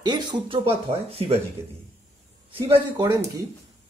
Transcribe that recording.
এর সূত্রপাত হয় শিবাজিকে দিয়ে। শিবাজি করেন কি,